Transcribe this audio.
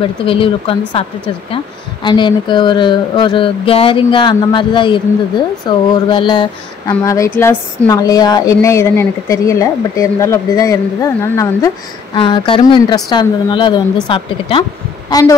எடுத்து வெளியில் உட்காந்து சாப்பிட்டுட்டு இருக்கேன். அண்ட் எனக்கு ஒரு ஒரு கேரிங்காக அந்த மாதிரி தான் இருந்தது. ஸோ ஒரு வேளை நம்ம வெயிட் லாஸ்னாலையா என்ன ஏதுன்னு எனக்கு தெரியலை, பட் இருந்தாலும் அப்படி தான் இருந்தது. அதனால நான் வந்து கரும்பு இன்ட்ரெஸ்ட்டாக இருந்ததுனால அதை வந்து சாப்பிட்டுக்கிட்டேன். அண்ட்.